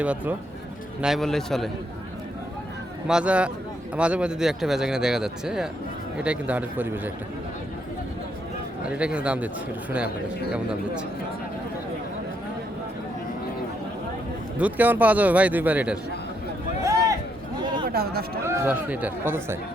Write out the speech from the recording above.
মাত্র নাই বললেই চলে। মাঝে মাঝে দুই একটা বেচা কিনা দেখা যাচ্ছে। এটাই কিন্তু হাটের পরিবেশ একটা। আর এটা কিন্তু দাম দিচ্ছে, একটু শুনে আপনাদের কেমন দাম দিচ্ছে। দুধ কেমন পাওয়া যাবে ভাই দুইবার এটার? 10 লিটার। কত চাই?